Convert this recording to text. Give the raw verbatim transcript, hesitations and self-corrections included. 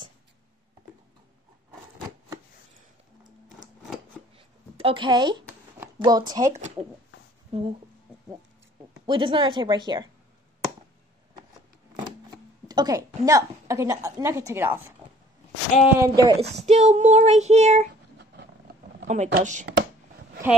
Okay, we'll take, wait, there's another tape right here. Okay, no, okay, no, I'm not gonna take it off. And there is still more right here. Oh my gosh. Okay.